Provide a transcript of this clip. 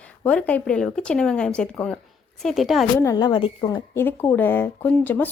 ஒரு கைப்பிடி அளவுக்கு சின்ன வெங்காயம் சேர்த்துக்கோங்க. சேர்த்துட்டு அதையும் நல்லா வதக்கிக்கோங்க. இது கூட கொஞ்சமாக